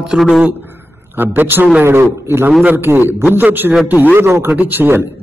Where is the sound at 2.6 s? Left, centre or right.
Right.